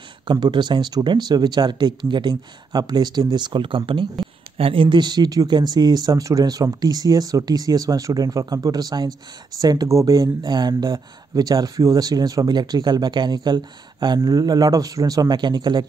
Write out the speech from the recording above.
Computer science students, which are getting placed in this called company. And in this sheet you can see some students from TCS. So TCS one student for computer science, Saint Gobain, and which are few of the students from electrical, mechanical, and a lot of students from mechanical.